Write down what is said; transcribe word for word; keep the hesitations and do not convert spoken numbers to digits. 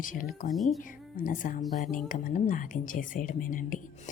చల్లుకొని మన సాంబార్ని ఇంకా మనం లాగించేసేయడమేనండి.